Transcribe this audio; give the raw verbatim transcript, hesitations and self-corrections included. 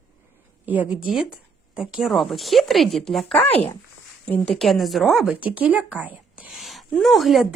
Як дід, так і робить. Хитрий дід лякає. Він таке не зробить, тільки лякає. Ну, гляди.